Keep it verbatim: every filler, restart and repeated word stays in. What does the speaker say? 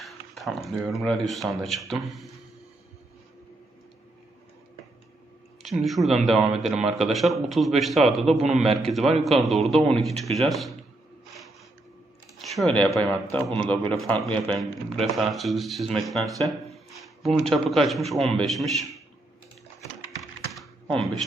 Tamam diyorum. Radius'tan da çıktım. Şimdi şuradan devam edelim arkadaşlar. otuz beşte A'da da bunun merkezi var. Yukarı doğru da on iki çıkacağız. Şöyle yapayım hatta. Bunu da böyle farklı yapayım. Referans çizgisi çizmektense. Bunun çapı kaçmış? on beşmiş. on beş.